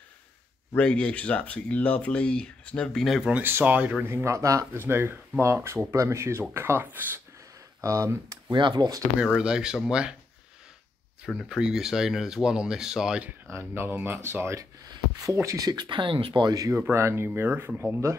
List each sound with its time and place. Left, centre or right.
0.7 s speech: centre
3.2 s speech: centre
3.4 s speech: right
4.1 s speech: right
4.8 s speech: right
7.8 s speech: right
8.5 s speech: right
9.2 s speech: centre
11.2 s speech: centre
13.5 s speech: right
14.9 s speech: right
16.9 s speech: right